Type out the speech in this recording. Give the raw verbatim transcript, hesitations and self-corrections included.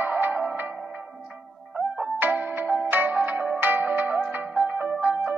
(no speech)